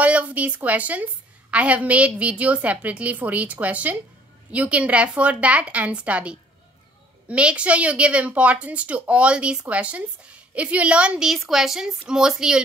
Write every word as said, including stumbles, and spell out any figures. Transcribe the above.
All of these questions, I have made video separately for each question. You can refer that and study. Make sure you give importance to all these questions. If you learn these questions, mostly you'll